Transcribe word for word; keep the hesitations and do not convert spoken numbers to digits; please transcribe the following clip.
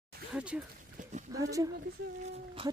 Haçı. Haçı.